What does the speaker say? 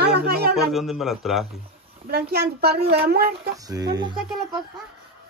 No me acuerdo de dónde me la traje. Blanqueando para arriba de muerto. Sí. No sé qué le pasó.